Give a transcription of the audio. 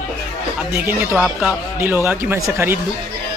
आप देखेंगे तो आपका दिल होगा कि मैं इसे ख़रीद लूँ।